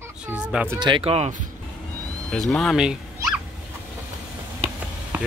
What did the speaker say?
She's about to take off. There's mommy.